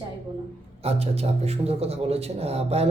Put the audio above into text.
চাইবো না। আচ্ছা, আপনি সুন্দর কথা বলেছেন। পায়েল।